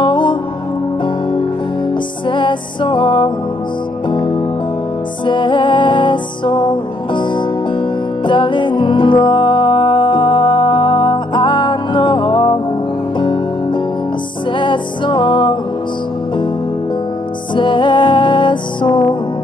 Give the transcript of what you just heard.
Sad songs, sad songs, darling, all I know are sad songs, sad songs.